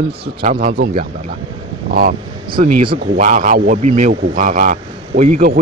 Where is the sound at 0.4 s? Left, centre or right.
Right.